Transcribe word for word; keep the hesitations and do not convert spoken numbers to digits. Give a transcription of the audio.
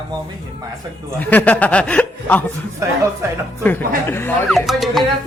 มองไม่เห็นหมาสักตัว เอา ใส่เอาใส่น้ำซุปมาเรียบร้อยดิ ไม่อยู่ในนั้น.